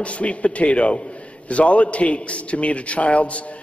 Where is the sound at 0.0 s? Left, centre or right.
Left.